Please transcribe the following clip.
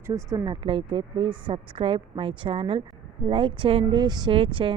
చూస్తున్నట్లయితే please subscribe my channel, like చేయండి, share చేయండి.